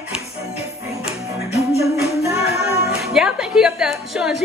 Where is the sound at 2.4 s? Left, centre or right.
Left.